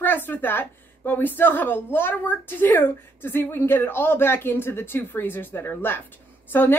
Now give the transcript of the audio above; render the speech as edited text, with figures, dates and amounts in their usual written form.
Impressed with that, but we still have a lot of work to do to see if we can get it all back into the two freezers that are left. So